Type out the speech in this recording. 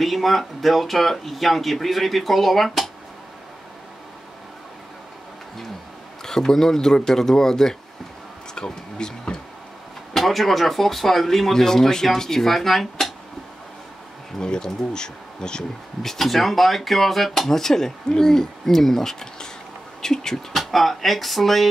Lima Delta Yankee. Please repeat call over. Не надо. ХБ0 дроппер 2D. Сказал, без меня. Roger, Roger. Fox 5 Lima Delta Я знаю, что без Yankee тебя. 59. Ну, я там был еще в начале. Без тебя. Stand by QRZ. В начале? Люблю. Немножко. Чуть-чуть. X-ray.